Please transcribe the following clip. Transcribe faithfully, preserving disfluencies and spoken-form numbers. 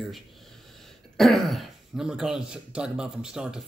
Years. I'm gonna kind of talk about from start to